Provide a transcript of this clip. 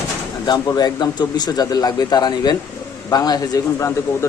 দাম পড়বে একদম 2400। যাদের লাগবে তারা নেবেন। বাংলাদেশের যে কোনো প্রান্তে কবুতর।